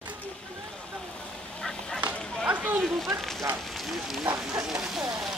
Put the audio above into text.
Als het omroepen.